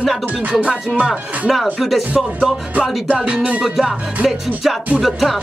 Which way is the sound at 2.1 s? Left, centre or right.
Right.